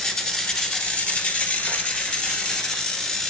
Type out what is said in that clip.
(no speech)